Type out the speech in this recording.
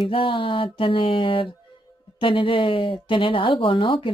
Tener algo, ¿no? Que